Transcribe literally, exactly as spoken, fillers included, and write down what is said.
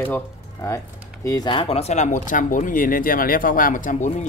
Thôi. Đấy. Thì giá của nó sẽ là một trăm bốn mươi nghìn, lên cho em là led pháo hoa một trăm bốn mươi nghìn.